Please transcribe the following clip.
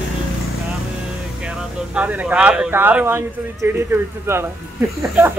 Car വാങ്ങിച്ചത് ഈ ചെടിയൊക്കെ വിറ്റിട്ടാണ്.